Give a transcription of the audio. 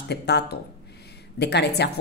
Așteptat-o, de care ți-a